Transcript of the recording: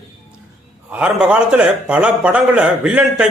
ஆரம்ப காலத்தில் பல படங்களை வில்லன்.